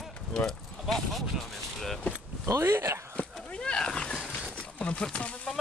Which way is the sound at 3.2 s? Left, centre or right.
Left.